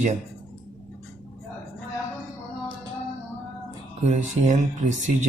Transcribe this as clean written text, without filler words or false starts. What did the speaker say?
Accuracy and precision.